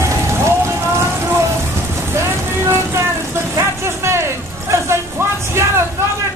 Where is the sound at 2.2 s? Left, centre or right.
Right.